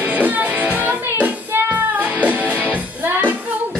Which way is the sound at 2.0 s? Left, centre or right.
Right.